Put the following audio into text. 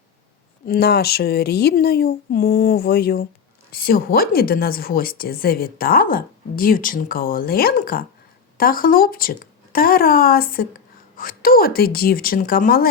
Нашою рідною мовою. Сьогодні до нас в гості завітала дівчинка Оленка та хлопчик Тарасик. Хто ти, дівчинка маленька?